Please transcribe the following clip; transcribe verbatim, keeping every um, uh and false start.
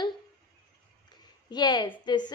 Yes, this